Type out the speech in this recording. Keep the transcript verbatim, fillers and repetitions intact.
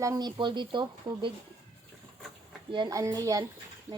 Lang nipple dito, tubig. Yan, only yan. May